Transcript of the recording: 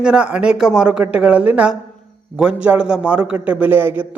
ಇಂದಿನ ಅನೇಕ ಮಾರುಕಟ್ಟೆಗಳಲ್ಲಿನ ಗೊಂಜಾಳದ ಮಾರುಕಟ್ಟೆ ಬೆಲೆಯಾಗಿತ್ತು.